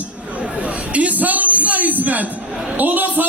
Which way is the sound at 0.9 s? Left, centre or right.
Right.